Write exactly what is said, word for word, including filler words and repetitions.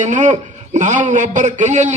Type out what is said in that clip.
ಏನು ನಾವು ಒಬ್ಬರ ಕೈಯಲ್ಲಿ.